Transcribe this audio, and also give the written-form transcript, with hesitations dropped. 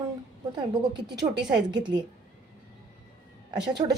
बघू किती छोटी साईज घेतली आहे. अशा छोट्या.